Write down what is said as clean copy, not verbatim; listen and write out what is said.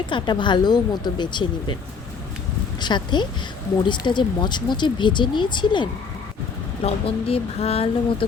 কাটা ভালো মতো বেছে নেবেন। সাথে মরিচটা যে মচমচে ভেজে নিয়েছিলেন, লবণ দিয়ে ভালো মতো।